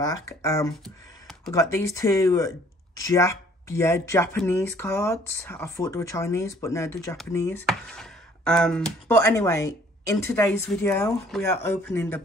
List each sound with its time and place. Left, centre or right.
0.0 s speech: centre